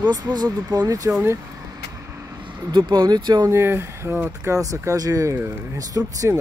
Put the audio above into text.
Господ за допълнителни, така да се каже, инструкции,